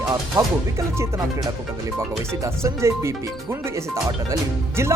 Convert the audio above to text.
R ಹಾಗೂ ವಿಕಲಚೇತನ ಕ್ರೀಡಾಕೂಟದಲ್ಲಿ ಭಾಗವಹಿಸಿದ್ದ ಸಂಜಯ್ ಬಿಪಿ ಗುಂಡು ಎಸೆತ ಆಟದಲ್ಲಿ ಜಿಲ್ಲಾ.